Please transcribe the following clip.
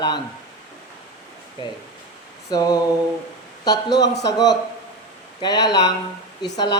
Okay. So, tatlo ang sagot. Kaya lang, isa lang.